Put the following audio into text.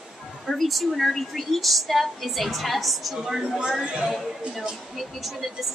RV2 and RV3, each step is a test to learn more and, you know, make sure that this